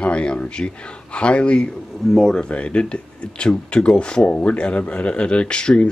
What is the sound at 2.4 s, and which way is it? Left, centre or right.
Speech, left.